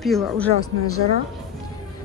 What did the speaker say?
Пила ужасная жара.